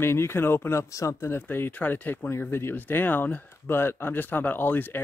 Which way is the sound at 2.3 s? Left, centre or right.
Left.